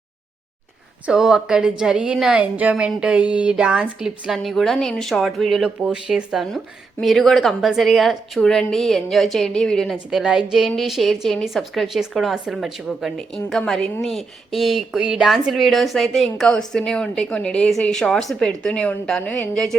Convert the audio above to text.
So అక్కడ జరిగిన enjoyment, ఈ డాన్స్ క్లిప్స్ అన్నీ కూడా నేను షార్ట్ వీడియోలో పోస్ట్ చేస్తాను. మీరు కూడా కంపల్సరీగా చూడండి, ఎంజాయ్ చేయండి. వీడియో నచ్చితే లైక్ చేయండి, షేర్ చేయండి, సబ్స్క్రైబ్ చేసుకోవడం అస్సలు మర్చిపోకండి. ఇంకా మరిన్ని ఈ డాన్సుల వీడియోస్ అయితే ఇంకా వస్తూనే ఉంటాయి. కొన్ని డేస్ ఈ షార్ట్స్ పెడుతూనే ఉంటాను. ఎంజాయ్.